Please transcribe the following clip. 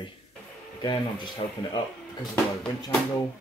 Again, I'm just helping it up because of my winch angle.